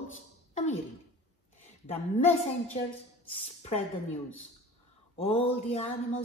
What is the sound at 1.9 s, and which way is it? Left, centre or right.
Speech, centre.